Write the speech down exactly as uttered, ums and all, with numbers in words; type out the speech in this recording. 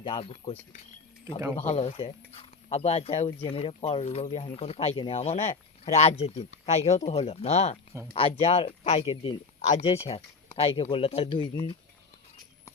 যা আব্বু করছি। আব্বু কি কাম ভালো হয়েছে। আব্বু আজ যা জেমেরে পর আমি কোনো কাইকে নেওয়া মনে হয় আরে আজের দিন কাইকেও তো হলো না। হুম। আজ যা কাইকের দিন আজই শেষ, কাইকে করলে তার দুই দিন।